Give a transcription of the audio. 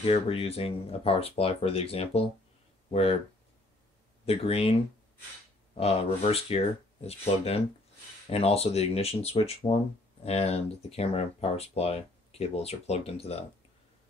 Here we're using a power supply for the example where the green reverse gear is plugged in, and also the ignition switch one and the camera power supply cables are plugged into that.